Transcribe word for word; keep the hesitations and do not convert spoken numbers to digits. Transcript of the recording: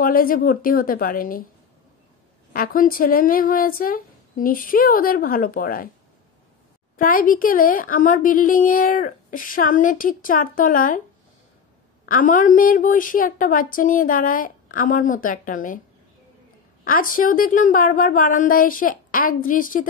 কলেজে ভর্তি হতে পারেনি। এখন ছেলে মেয়ে হয়েছে, নিশ্চয়ই ওদের ভালো পড়ায়। প্রায় বিকেলে আমার বিল্ডিংয়ের সামনে ঠিক চারতলায় আমার মেয়ের বয়সী একটা বাচ্চা নিয়ে দাঁড়ায় আমার মতো একটা মেয়ে। আজ সেও দেখলাম বারবার বারান্দায় এসে এক দৃষ্টিতে।